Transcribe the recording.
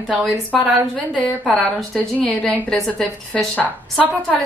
Então eles pararam de vender, pararam de ter dinheiro e a empresa teve que fechar. Só para atualizar